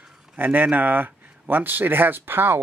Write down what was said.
And then once it has power,